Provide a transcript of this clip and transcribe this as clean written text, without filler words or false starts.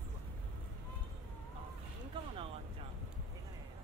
あ、花粉かもな、ワンちゃん。